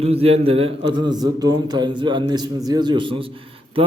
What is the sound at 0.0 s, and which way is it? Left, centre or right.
A man's voice, right.